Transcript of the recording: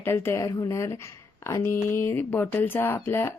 तयार होणार आणि बॉटलचा आपला.